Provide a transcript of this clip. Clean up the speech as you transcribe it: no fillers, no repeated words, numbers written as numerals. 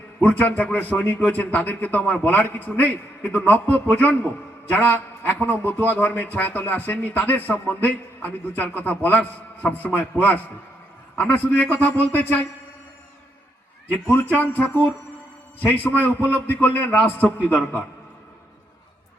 গুরুচাঁদ ঠাকুরের সৈনিক রয়েছেন, তাদেরকে তো আমার বলার কিছু নেই, কিন্তু নব্য প্রজন্ম যারা এখনো মতুয়া ধর্মের ছায়াতলে আসেননি তাদের সম্বন্ধে আমি দু চার কথা বলার সবসময় প্রয়াস করি। আমরা শুধু কথা বলতে চাই যে গুরুচাঁদ ঠাকুর সেই সময় উপলব্ধি করলেন রাজশক্তি দরকার।